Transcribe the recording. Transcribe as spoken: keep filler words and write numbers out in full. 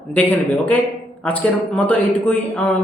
দেখে নেবে। ওকে, আজকের মতো এইটুকুই।